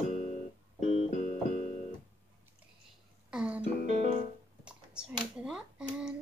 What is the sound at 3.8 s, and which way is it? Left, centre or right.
Music, right.